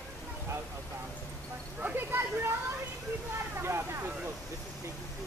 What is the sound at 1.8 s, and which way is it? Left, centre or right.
Speech, right.